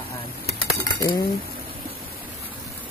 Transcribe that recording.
Eh.